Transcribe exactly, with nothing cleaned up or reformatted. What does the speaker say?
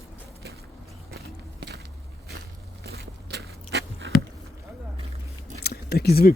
Taki zwykły.